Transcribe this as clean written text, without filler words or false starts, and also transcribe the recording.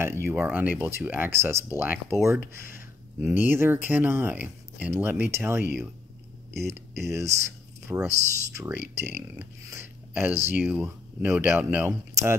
You are unable to access Blackboard. Neither can I. And let me tell you, it is frustrating. As you no doubt know.